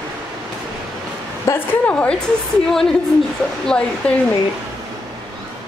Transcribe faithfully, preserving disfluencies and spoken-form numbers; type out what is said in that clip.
That's kind of hard to see when it's light. There's Nate.